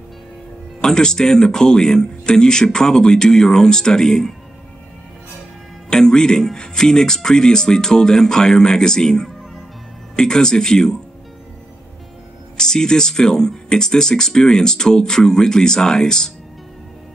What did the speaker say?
understand Napoleon, then you should probably do your own studying and reading, Phoenix previously told Empire magazine. Because if you see this film, it's this experience told through Ridley's eyes.